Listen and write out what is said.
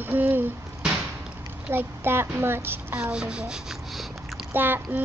Like that much out of it. That.